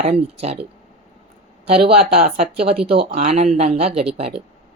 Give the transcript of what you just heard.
వరం ఇచ్చాడు. తరువాత సత్యవతితో ఆనందంగా గడిపాడు.